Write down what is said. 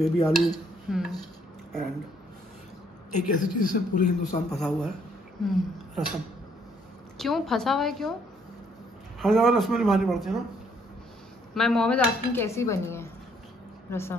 Baby आलू and एक ऐसी चीज़ से पूरे हिंदुस्तान फंसा हुआ है, रसम। क्यों फंसा हुआ है, क्यों? हर जगह रस्में निभानी पड़ती है ना। My mom is asking कैसी बनी है रसम।